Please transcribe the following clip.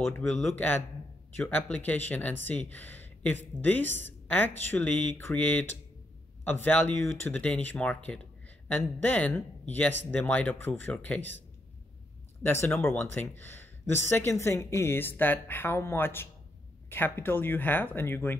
Will look at your application and see if this actually create a value to the Danish market, and then yes, they might approve your case. That's the number one thing. The second thing is that how much capital you have, and you're going